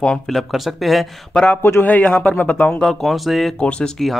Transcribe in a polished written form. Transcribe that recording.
Form fill up कर सकते हैं। पर आपको जो है यहाँ पर मैं बताऊंगा कौन से कोर्सेज की यहाँ।